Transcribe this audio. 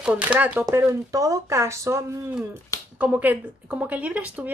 Contrato, pero en todo caso, como que Libra estuviera